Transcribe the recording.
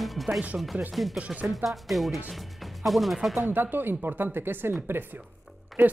Dyson 360 Euris. Ah, bueno, me falta un dato importante, que es el precio.